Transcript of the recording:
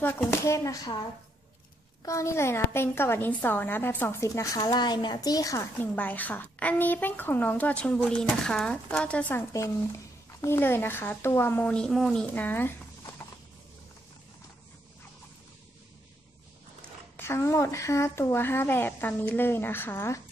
จังหวัดกรุงเทพนะคะ ก็นี่เลยนะ เป็นกระเป๋าดินสอนะ แบบ2ซิปนะคะ ลายแมวจี้ค่ะ1ใบค่ะ อันนี้เป็นของน้องจังหวัดชลบุรีนะคะ ก็จะสั่งเป็น นี่เลยนะคะ ตัวโมนิโมนินะ ทั้งหมด5ตัว5แบบตามนี้เลยนะคะ